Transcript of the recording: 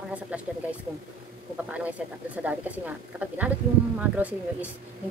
Na sa flash dyan guys kung paano i-set up dun sa dati kasi nga kapag binalot yung mga grocery nyo is